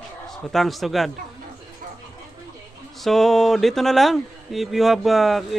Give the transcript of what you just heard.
So thanks to God. So dito na lang. If you have